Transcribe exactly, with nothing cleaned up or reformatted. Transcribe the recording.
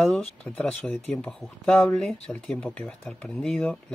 Retraso de tiempo ajustable, o sea, el tiempo que va a estar prendido.